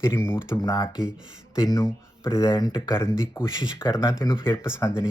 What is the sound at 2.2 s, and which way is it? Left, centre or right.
Speech, centre.